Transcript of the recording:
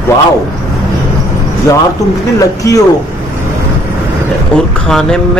Wow यार, तुम कितने लकी हो। और खाने में।